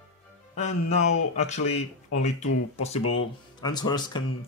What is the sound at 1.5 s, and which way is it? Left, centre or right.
Speech, left.